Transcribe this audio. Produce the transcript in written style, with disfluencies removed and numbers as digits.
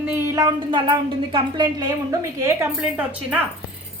ఇలా ఉంటుంది, అలా ఉంటుంది, కంప్లైంట్లు ఏముండవు. మీకు ఏ కంప్లైంట్ వచ్చినా.